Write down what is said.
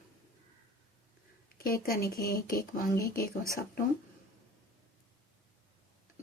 Cake அன்றைக்கி cake வாங்கி கேக்கும் சாப்பிட்டோம்.